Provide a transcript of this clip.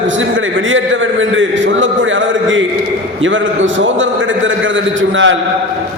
முஸ்லிம்களை வெளியேற்ற வேண்டும் என்று சொல்லக்கூடிய அளவிற்கு இவர்களுக்கு சுதந்திரம் கிடைத்திருக்கிறது என்று சொன்னால்,